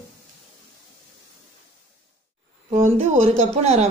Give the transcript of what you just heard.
இப்போ வந்து 1 கப்பு நான்